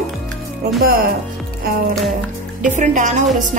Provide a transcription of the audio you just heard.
ரொம்ப ஒரு டிஃப்ரெண்ட்டான ஒரு.